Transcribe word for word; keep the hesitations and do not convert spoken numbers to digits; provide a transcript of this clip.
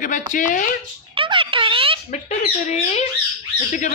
के बच्चे, मिट्टू मिट्टू रे, मिट्टू के।